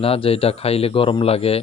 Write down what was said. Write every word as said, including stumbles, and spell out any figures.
না যে এটা খাইলে গরম লাগে।